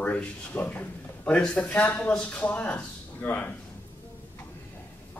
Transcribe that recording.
Structure. But it's the capitalist class. Right.